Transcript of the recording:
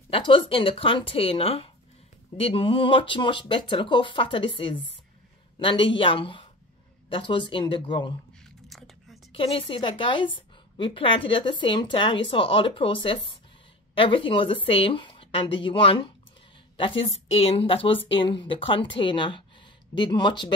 That was in the container did much, much better. Look how fatter this is than the yam that was in the ground. Can you see that, guys? We planted it at the same time. You saw all the process. Everything was the same. And the one that was in the container did much better.